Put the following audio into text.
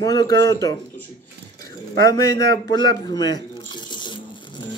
Μόνο καρότο. Πάμε να απολαύσουμε.